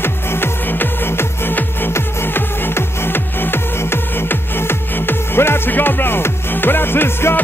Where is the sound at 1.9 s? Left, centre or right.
Left.